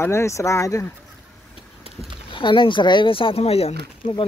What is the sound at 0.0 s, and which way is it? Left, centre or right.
Speech, left.